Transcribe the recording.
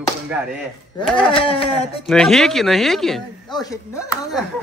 Pangaré. É, tem que No Henrique? No Henrique? Oxe, não, não, né?